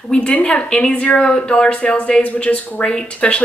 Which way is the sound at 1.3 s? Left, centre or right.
Centre.